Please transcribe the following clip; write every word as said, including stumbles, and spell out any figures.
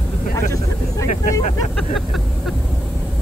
I just said the same thing.